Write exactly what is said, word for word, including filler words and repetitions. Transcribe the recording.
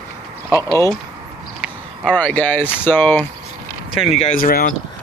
Uh-oh. Alright guys, so turn you guys around.